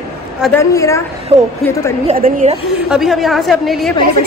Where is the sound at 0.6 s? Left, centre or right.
Centre.